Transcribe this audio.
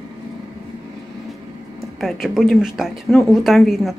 Опять же, будем ждать. Ну, вот там видно.